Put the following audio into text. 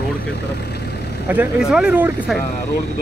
Road के तरफ। अच्छा, इस वाले रोड की साइड? हाँ, रोड के।